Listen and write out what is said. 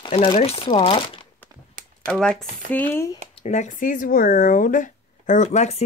Another swap. Lexi's World, or Lexi.